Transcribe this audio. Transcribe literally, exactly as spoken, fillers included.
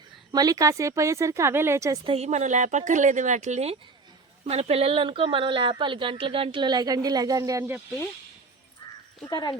మళ్ళీ కాసేపు అయ్యేసరికి అవే లేచేస్తాయి, మనం లేపక్కర్లేదు వాటిని. మన పిల్లలు అనుకో మనం లేపాలి గంటలు గంటలు, లెగండి లెగండి అని చెప్పి. ఇంకా రండి.